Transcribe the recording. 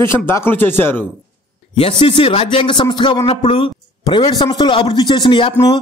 Petition దాఖలు చేశారు. SEC రాజ్యాంగ సంస్థగా ఉన్నప్పుడు ప్రైవేట్ సంస్థలు అభివృద్ధి చేసిన యాప్ను